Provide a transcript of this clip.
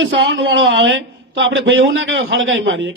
Sound વાળો આવે તો આપણે ભાઈ એવું ના કહે હળગાઈ મારીએ.